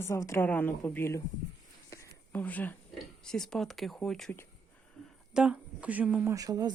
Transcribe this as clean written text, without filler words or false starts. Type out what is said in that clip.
Завтра рано побілю. Бо вже всі спадки хочуть. Да, каже, мамаша.